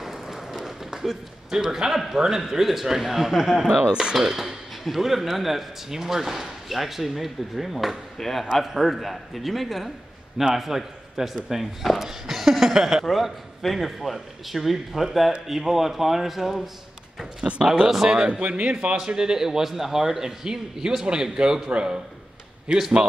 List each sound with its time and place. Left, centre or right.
0.0 s run: centre
0.9 s a man's voice: centre
3.6 s speech: right
4.4 s a man's voice: centre
8.2 s a man's voice: centre
17.4 s speech: centre
18.1 s speech: right
18.4 s speech: right
18.9 s speech: right
22.7 s speech: right